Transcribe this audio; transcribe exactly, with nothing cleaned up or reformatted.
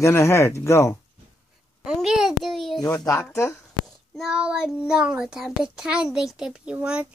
Gonna hurt. Go. I'm gonna do you. You're a doctor? No, I'm not. I'm pretending to be one.